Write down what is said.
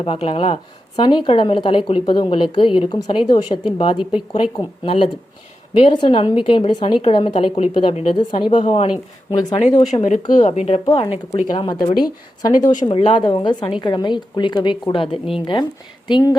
பார்க்கலாங்களா? சனிக்கிழமையில தலை குளிப்பது உங்களுக்கு இருக்கும் சனி தோஷத்தின் பாதிப்பை குறைக்கும், நல்லது. வேறு சில நம்பிக்கையின்படி சனிக்கிழமை தலை குளிப்பது அப்படின்றது சனி பகவானின் உங்களுக்கு சனி தோஷம் இருக்குது அப்படின்றப்போ அன்னைக்கு குளிக்கலாம். மற்றபடி சனி தோஷம் இல்லாதவங்க சனிக்கிழமை குளிக்கவே கூடாது. நீங்கள் திங்கள்.